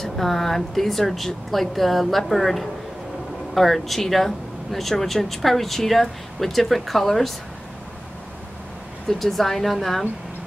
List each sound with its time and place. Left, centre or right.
0.0 s speech: centre
9.2 s speech: centre